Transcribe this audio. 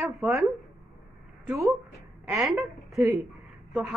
1, 2 and 3। तो।